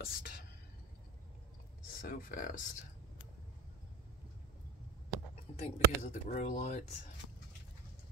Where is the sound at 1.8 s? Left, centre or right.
Left.